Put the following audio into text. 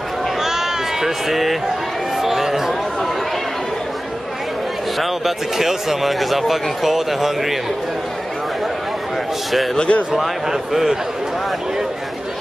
It's Christy. Man. I'm about to kill someone because I'm fucking cold and hungry and shit. Look at this line for the food.